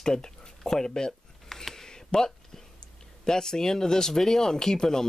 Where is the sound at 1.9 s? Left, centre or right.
Left.